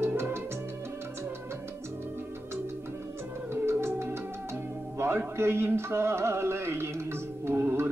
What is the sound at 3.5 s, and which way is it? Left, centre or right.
Music, right.